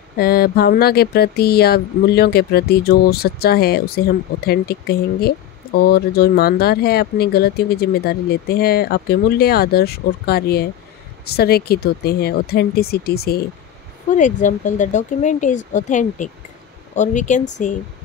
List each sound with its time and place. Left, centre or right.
0.2 s speech: left